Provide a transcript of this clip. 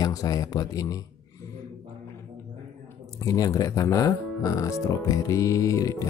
Yang saya buat ini. Ini anggrek tanah, stroberi, lidah.